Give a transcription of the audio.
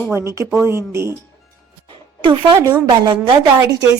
వణికిపోయింది. తుఫాను బలంగా దాడి చేసి.